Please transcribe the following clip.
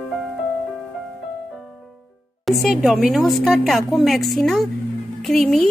से डोमिनोज का टाको मैक्सिना क्रीमी।